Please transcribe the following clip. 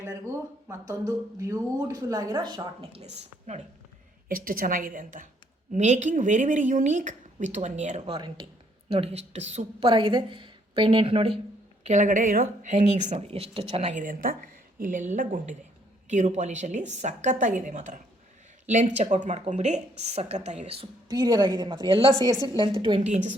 ಎಲ್ಲರಿಗೂ ಮತ್ತೊಂದು ಬ್ಯೂಟಿಫುಲ್ ಆಗಿರೋ ಶಾರ್ಟ್ ನೆಕ್ಲೆಸ್ ನೋಡಿ, ಎಷ್ಟು ಚೆನ್ನಾಗಿದೆ ಅಂತ. Making very very unique with 1 year warranty. ನೋಡಿ, ಎಷ್ಟು ಸೂಪರಾಗಿದೆ. ಪೆಂಡೆಂಟ್ ನೋಡಿ, ಕೆಳಗಡೆ ಇರೋ ಹ್ಯಾಂಗಿಂಗ್ಸ್ ನೋಡಿ, ಎಷ್ಟು ಚೆನ್ನಾಗಿದೆ ಅಂತ. ಇಲ್ಲೆಲ್ಲ ಗುಂಡಿದೆ ಗೇರು ಪಾಲಿಷಲ್ಲಿ, ಸಖತ್ತಾಗಿದೆ ಮಾತ್ರ. ಲೆಂತ್ ಚೆಕ್ಔಟ್ ಮಾಡ್ಕೊಂಬಿಡಿ, ಸಖತ್ತಾಗಿದೆ, ಸುಪೀರಿಯರ್ ಆಗಿದೆ ಮಾತ್ರ. ಎಲ್ಲ ಸೇರಿಸಿ ಲೆಂತ್ 20 ಇಂಚಸ್.